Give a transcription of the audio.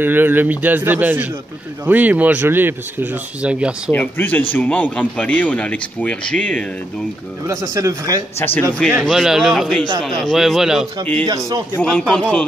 Le Midas des Belges. Oui, moi je l'ai parce que je suis un garçon. Et en plus, en ce moment, au Grand Palais, on a l'expo Hergé, donc. Et voilà, ça c'est le vrai. Ça c'est le vrai. Voilà, la vraie histoire. Ouais, voilà. Et vous rencontrerez.